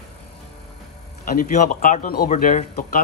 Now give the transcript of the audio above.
And if you have a carton over there to cut.